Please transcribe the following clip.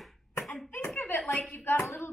And think of it like you've got a little